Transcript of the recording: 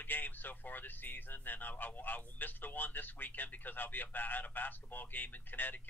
Games so far this season, and I will miss the one this weekend because I'll be at a basketball game in Connecticut.